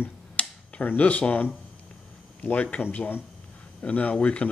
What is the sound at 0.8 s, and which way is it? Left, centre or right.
Speech, left.